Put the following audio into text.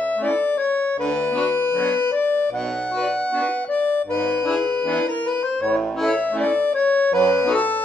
(no speech)